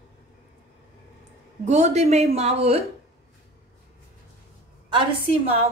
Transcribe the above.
கோதுமை மாவு, அரிசி மாவு.